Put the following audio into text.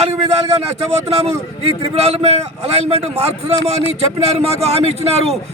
నాలుగు విధాలుగా నష్టపోతున్నాము. ఈ త్రిపుర అలైన్మెంట్ మార్చున్నాము అని చెప్పినారు, మాకు హామీ ఇచ్చినారు.